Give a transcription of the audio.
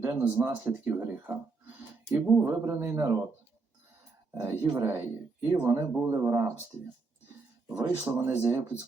Один з наслідків гріха. І був вибраний народ, євреї, і вони були в рабстві. Вийшли вони з єгипетського.